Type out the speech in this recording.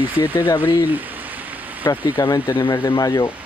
17 de abril, prácticamente en el mes de mayo,